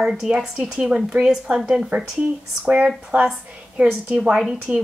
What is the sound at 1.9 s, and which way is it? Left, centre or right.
Speech, right.